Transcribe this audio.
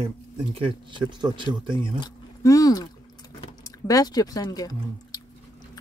इनके चिप्स तो अच्छे होते ही हैं ना। बेस्ट चिप्स हैं इनके।